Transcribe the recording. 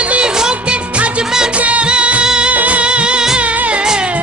हो के अज मैं तेरे।